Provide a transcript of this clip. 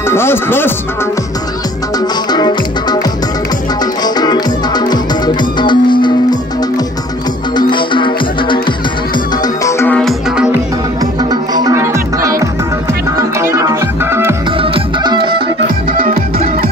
Fast fast.